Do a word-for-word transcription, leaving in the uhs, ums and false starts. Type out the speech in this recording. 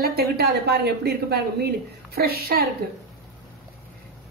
திகட்டாது பாருங்க எப்படி இருக்கு பாருங்க, மீன் ஃப்ரெஷ்ஷாக இருக்கு.